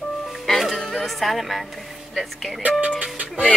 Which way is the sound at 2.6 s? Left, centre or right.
Right.